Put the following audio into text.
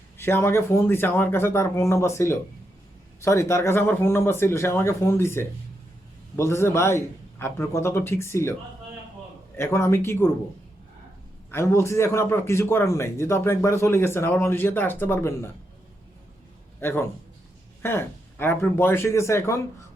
সে আমাকে ফোন দিছে, আমার কাছে তার ফোন নাম্বার ছিল, সরি তার কাছে আমার ফোন নাম্বার ছিল, সে আমাকে ফোন দিছে, বলতেছে ভাই আপনার কথা তো ঠিক ছিল, এখন আমি কি করব? আমি বলছি যে এখন আপনার কিছু করার নাই, যেহেতু আপনি একবারে চলে গেছেন, আবার মালয়েশিয়াতে আসতে পারবেন না এখন, হ্যাঁ, আর আপনার বয়স হয়ে গেছে এখন।